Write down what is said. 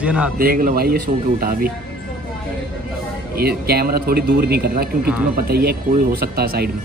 देख लो भाई, ये सो के उठा अभी। ये कैमरा थोड़ी दूर नहीं कर रहा क्योंकि तुम्हें पता ही है कोई हो सकता है साइड में।